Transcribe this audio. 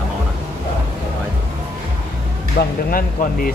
Sama orang. Itu aja. Bang, dengan kondisi